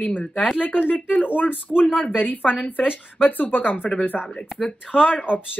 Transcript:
मिलता है. Like a little old school, not very fun and fresh, but super comfortable fabrics. The third option.